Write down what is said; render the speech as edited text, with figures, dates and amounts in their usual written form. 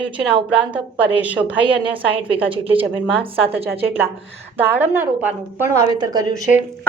છે. આ ઉપરાંત પરેશભાઈ અન્ય 60 વીઘા જેટલી જમીનમાં 7000 જેટલા દાડમના રોપાનું પણ વાવેતર કર્યું છે.